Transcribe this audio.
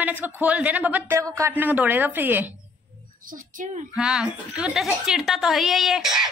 मैंने इसको खोल देना बाबा, तेरे को काटने को दौड़ेगा फिर ये। सच्ची में? हाँ, क्यों तेरे से चिढ़ता तो है ही है ये।